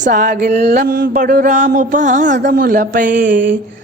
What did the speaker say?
సాగిల్లంపడు రాము పాదములపై.